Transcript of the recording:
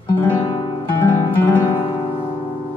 (no speech)